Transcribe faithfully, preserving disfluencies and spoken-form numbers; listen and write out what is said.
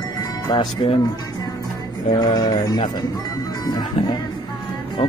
Last spin, uh, nothing.